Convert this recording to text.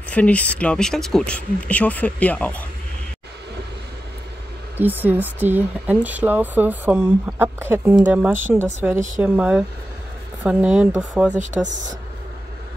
Finde ich es, glaube ich, ganz gut. Ich hoffe, ihr auch. Dies hier ist die Endschlaufe vom Abketten der Maschen. Das werde ich hier mal vernähen, bevor sich das